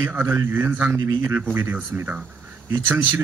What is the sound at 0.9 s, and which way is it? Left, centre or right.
Speech, right.